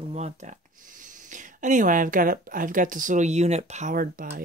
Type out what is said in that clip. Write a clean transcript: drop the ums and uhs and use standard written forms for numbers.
Want that. Anyway, I've got this little unit powered by